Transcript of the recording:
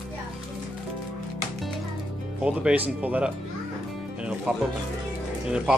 Hold the base and pull that up, and it'll pop open. And it'll pop.